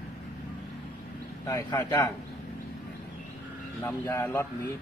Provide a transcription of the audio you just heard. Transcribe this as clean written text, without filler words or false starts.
ได้ค่าจ้าง นำยาล็อตนี้